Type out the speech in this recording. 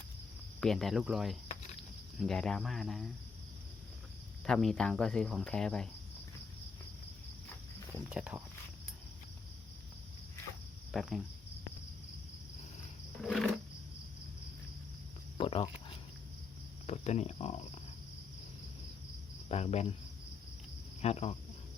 เปลี่ยนแต่ลูกลอย อย่าดราม่านะ ถ้ามีตังก็ซื้อของแท้ไป ผมจะถอด แป๊บหนึ่งปลดออก ปลดตัวนี้ออก ปากแบน งัดออก